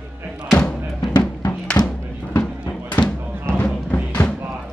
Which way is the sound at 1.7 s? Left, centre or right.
Left.